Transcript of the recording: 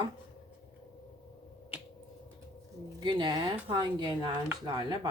Güne hangi enerjilerle